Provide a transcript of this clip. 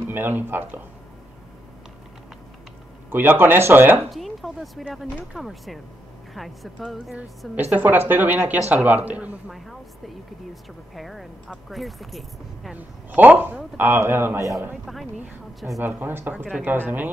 Me da un infarto. Cuidado con eso, ¿eh? Eugene told us we'd have a newcomer soon. I suppose there's some Este forastero viene aquí a salvarte. Room of my house that you could use to repair and upgrade. Here's the key. And ¡Jo! Ah, voy a dar una llave. Right behind me. I'll just El balcón está justo detrás de mí.